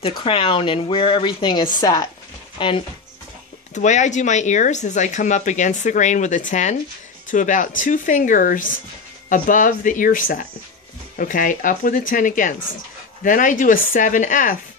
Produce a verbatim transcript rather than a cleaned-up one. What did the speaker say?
The crown and where everything is set. And the way I do my ears is I come up against the grain with a ten to about two fingers above the ear set. Okay, up with a ten against. Then I do a seven F.